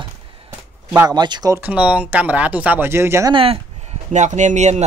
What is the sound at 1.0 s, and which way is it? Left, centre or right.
Speech, right.